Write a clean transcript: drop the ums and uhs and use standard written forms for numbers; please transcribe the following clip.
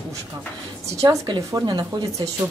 Ушко. Сейчас Калифорния находится еще в